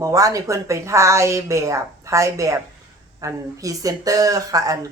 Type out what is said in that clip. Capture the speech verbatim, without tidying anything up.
เมื่อวานนี่เพิ่นไปถ่ายแบบถ่ายแบบ อันพรีเซนเตอร์ค่ะอัน